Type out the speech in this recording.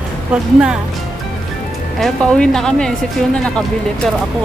Wag na. Ay, pauwi na kami. Si Fiona nakabili, pero ako.